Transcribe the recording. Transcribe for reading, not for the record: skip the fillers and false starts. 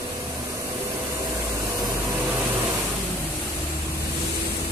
(no speech)